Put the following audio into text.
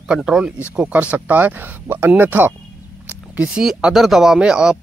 Control इसको कर सकता है, अन्यथा किसी अदर दवा में आप।